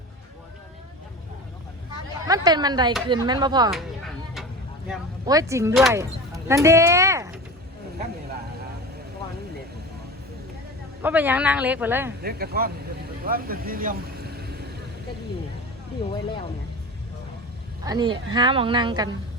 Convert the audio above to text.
มันเป็นบันไดขึ้นแม่นบ่พ่อ โอ้ยจริงด้วย นั่นเด้ ว่าเป็นหยังนางเล็กไปเลย เล็กกระท่อนว่ามันเป็นสี่เหลี่ยม จะดิวดิวไว้แล้วเนี่ย อันนี้หาหมองนั่งกัน